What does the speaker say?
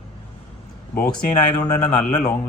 Box chain ആയതുകൊണ്ട് തന്നെ നല്ല ലോങ്.